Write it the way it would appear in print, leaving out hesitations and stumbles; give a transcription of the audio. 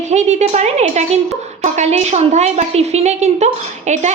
রেখেই দিতে পারেন। এটা কিন্তু সকালে, সন্ধ্যায় বা টিফিনে কিন্তু এটা।